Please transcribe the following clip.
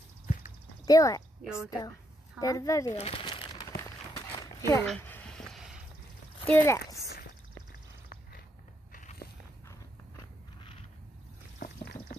Do it. You look at, huh? Do the video. Yeah. Do this.